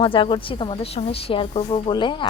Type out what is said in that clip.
মজা করছি তোমাদের সঙ্গে শেয়ার করব বলে।